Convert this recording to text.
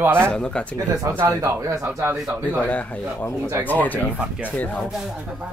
話咧，上咗架蒸汽一隻手揸呢度，一隻手揸呢度。呢個咧係我諗控制嗰個車長氣閥嘅。車頭。